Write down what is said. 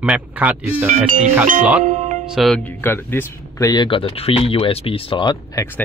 Map card is the SD card slot. So got this player got the 3 USB slot.